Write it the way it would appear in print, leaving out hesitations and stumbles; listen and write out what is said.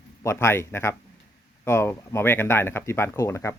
ปลอดภัยนะครับ ก็มาแวะกันได้นะครับที่บ้านโคกนะครับ